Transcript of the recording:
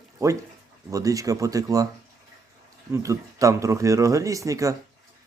Ой, водичка потекла. Ну, тут там трохи роголісника.